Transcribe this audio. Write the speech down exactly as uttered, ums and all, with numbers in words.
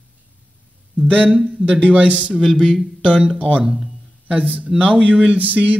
Then the device will be turned on. As now you will see